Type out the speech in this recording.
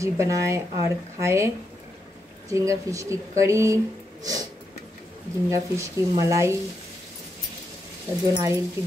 बनाए और खाए। झींगा फिश की कड़ी, झींगा फिश की मलाई, और जो नारियल की।